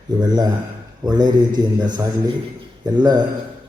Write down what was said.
ಇವೆಲ್ಲ ಒಳ್ಳೆಯ ರೀತಿಯಿಂದ ಸಾಗಲಿ ಎಲ್ಲ.